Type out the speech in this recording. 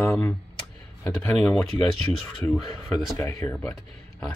Depending on what you guys choose for this guy here. But